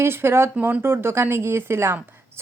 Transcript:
ফেরত মন্টুর দোকানে গিয়েছিলাম।